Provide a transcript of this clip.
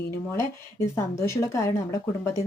മീനുമോളെ, ഇത് സന്തോഷമുള്ള കാര്യമാണ്. നമ്മുടെ കുടുംബത്തിൽ.